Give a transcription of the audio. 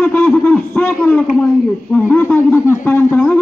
कम से कम 100 करोड़ कमाएंगे और नेतागिरी की परंपरा।